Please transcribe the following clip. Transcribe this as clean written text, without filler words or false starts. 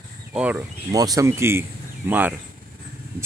और मौसम की मार।